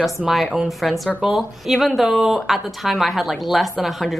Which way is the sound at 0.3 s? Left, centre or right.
Centre.